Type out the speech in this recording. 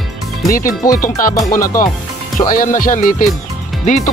Litid po itong tabang ko na to. So ayan na siya, litid. Dito.